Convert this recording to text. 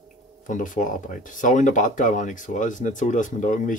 Von der Vorarbeit. Ist auch in der Badgalvanik so. Also es ist nicht so, dass man da irgendwelche